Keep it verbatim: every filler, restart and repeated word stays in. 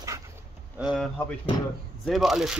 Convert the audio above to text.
Äh, habe ich mir selber alles